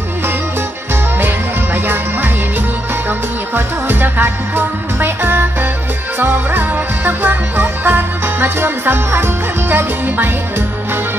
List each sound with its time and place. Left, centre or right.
1.2 s music: right